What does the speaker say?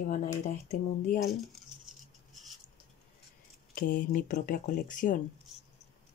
Van a ir a este mundial, que es mi propia colección.